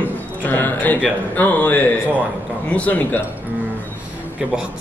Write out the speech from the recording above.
조금 경계하는. 예. 무서워하니까. 무서우니까. 그게 뭐.